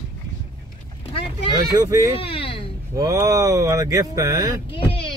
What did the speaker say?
شوفي. Wow، هذا gift. ها؟